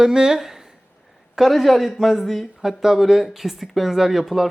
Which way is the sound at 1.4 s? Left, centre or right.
Centre.